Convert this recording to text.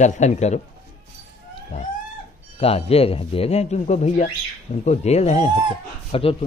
दर्शन करो। कहा दे रहे हैं तुमको भैया, तुमको दे रहे हैं, हटो, हटो तुम।